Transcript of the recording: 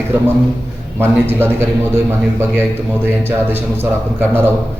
अतिक्रमण माननीय जिल्हाधिकारी महोदय, माननीय विभागीय आयुक्त महोदय यांच्या आदेशानुसार आपण काढणार आहोत.